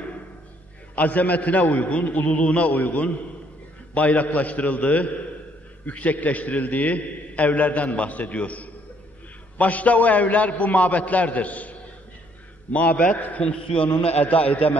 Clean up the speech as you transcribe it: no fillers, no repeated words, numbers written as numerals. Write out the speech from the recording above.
Azametine uygun, ululuğuna uygun bayraklaştırıldığı, yüksekleştirildiği evlerden bahsediyor. Başta o evler bu mabetlerdir. Mabet fonksiyonunu eda edemez.